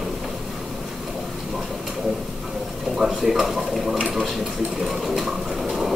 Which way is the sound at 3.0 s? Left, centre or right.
Centre.